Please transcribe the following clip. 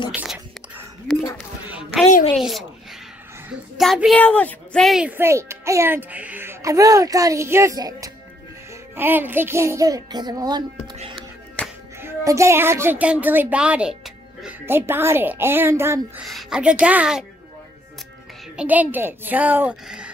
Anyways, that video was very fake, and I really thought he used it. And they can't use it because of one. But they accidentally bought it. They bought it, and after that, it ended. So,